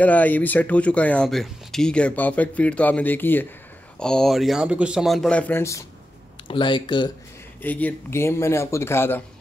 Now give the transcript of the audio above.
ये भी सेट हो चुका है यहाँ पे, ठीक है। परफेक्ट फीड तो आपने देखी है। और यहाँ पे कुछ सामान पड़ा है फ्रेंड्स, लाइक एक ये गेम मैंने आपको दिखाया था।